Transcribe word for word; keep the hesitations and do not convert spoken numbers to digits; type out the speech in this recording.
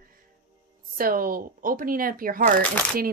So opening up your heart and standing